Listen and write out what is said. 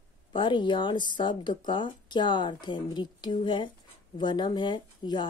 परयाण शब्द का क्या अर्थ है? मृत्यु है, वनम है, या।